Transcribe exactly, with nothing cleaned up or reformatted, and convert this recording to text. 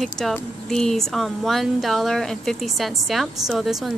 Picked up these um, one dollar and fifty cent stamps. So this one